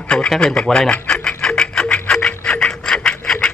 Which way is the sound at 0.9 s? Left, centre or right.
Centre.